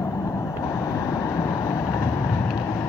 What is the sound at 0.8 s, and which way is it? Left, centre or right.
Vehicle, left.